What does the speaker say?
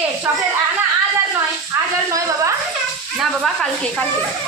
Chocolate না, আজ আর নয়, আজ আর নয় বাবা, না বাবা, কালকে কালকে।